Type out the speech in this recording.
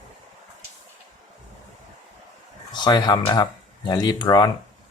ค่อยทำนะครับ อย่ารีบร้อน